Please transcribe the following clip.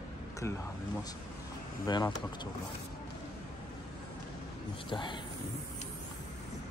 كلها البيانات مكتوبة. نفتح.